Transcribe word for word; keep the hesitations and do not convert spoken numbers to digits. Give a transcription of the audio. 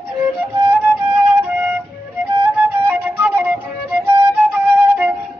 (no speech)